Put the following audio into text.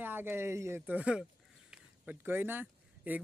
आ गए ये तो, बट कोई ना, एक।